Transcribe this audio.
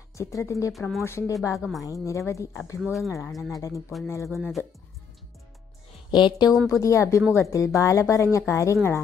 ചിത്രത്തിന്റെ പ്രമോഷന്റെ ഭാഗമായി നിരവധി അഭിമുഖങ്ങളാണ് നടനിപ്പോൾ നൽകുന്നത്. ഏറ്റവും പുതിയ അഭിമുഖത്തിൽ ബാല പറഞ്ഞ കാര്യങ്ങളാണ്.